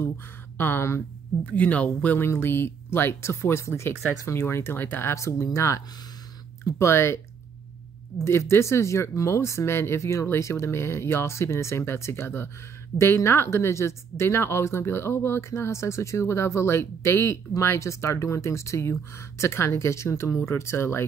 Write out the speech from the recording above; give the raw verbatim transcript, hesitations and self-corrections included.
Um, you know, willingly, like to forcefully take sex from you or anything like that. Absolutely not. But if this is your, most men, if you're in a relationship with a man, y'all sleep in the same bed together, they not gonna just, they not always gonna be like, oh, well, can I have sex with you? Whatever. Like, they might just start doing things to you to kind of get you into the mood or to like